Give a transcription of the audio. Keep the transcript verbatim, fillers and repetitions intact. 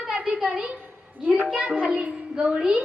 त्या ठिकाणी घिरक्या घाली गवळी.